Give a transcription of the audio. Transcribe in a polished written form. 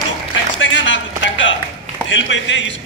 ఖచ్చితంగా నాకు తగ్గ హెల్ప్ అయితే ఈ.